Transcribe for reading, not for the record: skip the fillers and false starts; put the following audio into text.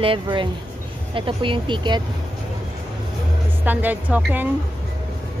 Louvre. Ito po yung ticket. Standard token.